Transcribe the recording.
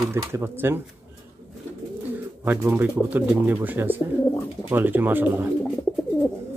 দেখতে পাচ্ছেন হোয়াইট বোম্বাই কবুতর ডিম নিয়ে বসে আছে, কোয়ালিটি মাশাআল্লাহ।